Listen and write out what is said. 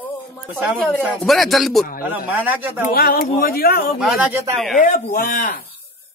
ઉભા રહે, જલ્દી બોલ. અને માં ના કહેતા. ભુવા, ઓ ભુવાજી, ઓ. માં ના કહેતા. એ ભુવા.